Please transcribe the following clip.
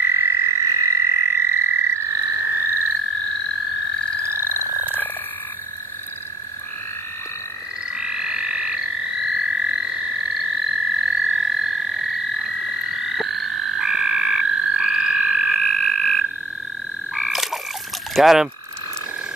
Got him.